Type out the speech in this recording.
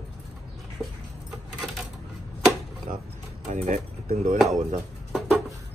Đó, nhìn đấy, tương đối là ổn rồi.